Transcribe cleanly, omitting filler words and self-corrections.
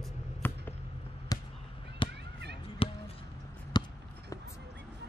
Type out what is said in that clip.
Rebound.